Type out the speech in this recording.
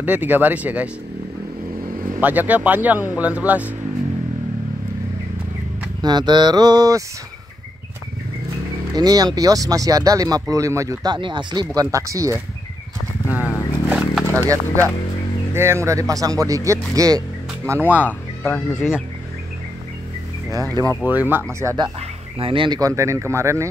Gede 3 baris ya guys. Pajaknya panjang bulan 11. Nah terus ini yang Vios masih ada 55 juta nih, asli bukan taksi ya. Nah kita lihat juga dia yang udah dipasang body kit G manual transmisinya ya, 55 masih ada. Nah ini yang dikontenin kemarin nih.